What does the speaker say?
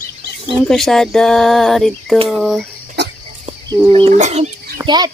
Ang karsada dito. Kat.